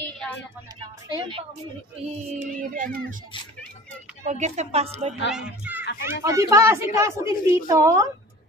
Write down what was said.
Ano ko na lang. Ayun pa, ano mo siya. Forget the password na lang. Akin na. O, di ba, asikaso din dito?